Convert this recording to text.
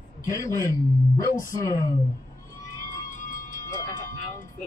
Caitlin Wilson. Alan said.